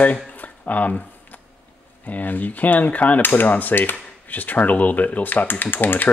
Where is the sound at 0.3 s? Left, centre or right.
Left.